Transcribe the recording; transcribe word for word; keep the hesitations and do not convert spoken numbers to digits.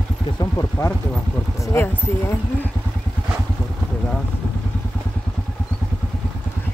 Que son por parte, va, por pedazos. Sí, así es. Por pedazos.